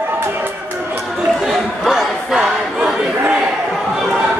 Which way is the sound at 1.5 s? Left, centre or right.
Centre.